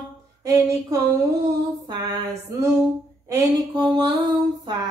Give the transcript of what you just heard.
N com U faz nu, N com ão faz.